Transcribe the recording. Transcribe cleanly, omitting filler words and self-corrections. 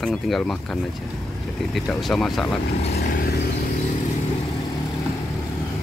Tinggal makan aja, jadi tidak usah masak lagi.